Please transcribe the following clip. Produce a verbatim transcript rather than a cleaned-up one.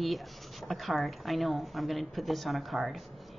A card. I know I'm gonna put this on a card.